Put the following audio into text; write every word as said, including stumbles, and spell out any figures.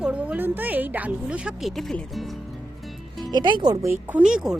করবো বলুন তো, এই ডালগুলো সব কেটে ফেলে দেবো, এটাই করবো, এক্ষুনি করবো।